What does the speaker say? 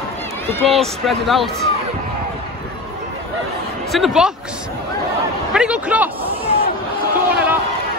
The ball's spreading out. It's in the box. Very good cross. It's a corner that.